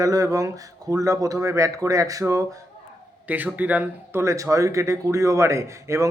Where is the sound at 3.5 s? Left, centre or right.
Centre.